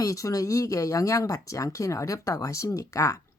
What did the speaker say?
주는 이익에 영향받지 않기는 어렵다고 하십니까?